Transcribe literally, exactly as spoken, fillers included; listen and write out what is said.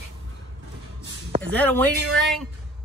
Is that a weenie ring?